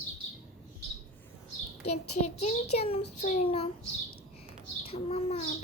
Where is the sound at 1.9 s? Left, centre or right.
Left.